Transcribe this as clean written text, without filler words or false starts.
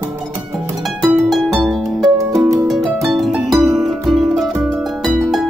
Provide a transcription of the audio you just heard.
(no speech)